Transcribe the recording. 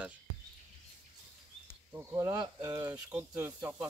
Donc voilà, je compte faire partie.